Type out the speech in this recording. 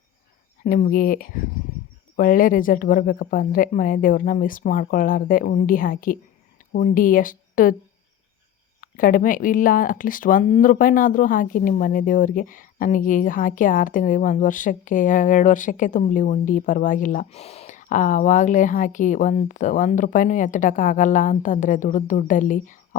ನಿಮಗೆ ಒಳ್ಳೆಯ ರಿಸಲ್ಟ್ ಬರಬೇಕಪ್ಪ ಅಂದರೆ ಮನೆ ದೇವ್ರನ್ನ ಮಿಸ್ ಮಾಡ್ಕೊಳ್ಳಾರ್ದೆ ಉಂಡೆ ಹಾಕಿ. ಉಂಡೆ ಎಷ್ಟು ಕಡಿಮೆ ಇಲ್ಲ, ಅಟ್ಲೀಸ್ಟ್ 1 ರೂಪಾಯಿನಾದರೂ ಹಾಕಿ ನಿಮ್ಮ ಮನೆ ದೇವ್ರಿಗೆ. ನನಗೆ ಈಗ ಹಾಕಿ 6 ತಿಂಗಳಿಗೆ, ಒಂದು ವರ್ಷಕ್ಕೆ, 2 ವರ್ಷಕ್ಕೆ ತುಂಬಲಿ ಉಂಡೆ, ಪರವಾಗಿಲ್ಲ. ಆವಾಗಲೇ ಹಾಕಿ 1 ರೂಪಾಯಿನೂ ಎತ್ತಿಡೋಕ್ಕಾಗಲ್ಲ ಅಂತಂದರೆ ದುಡಿದ ದುಡ್ಡಲ್ಲಿ.